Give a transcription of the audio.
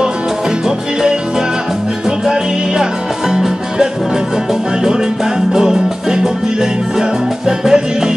En confidencia disfrutaría de tu beso con mayor encanto, en confidencia te pediría.